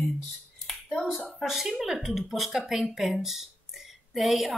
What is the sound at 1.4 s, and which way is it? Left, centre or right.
Speech, centre.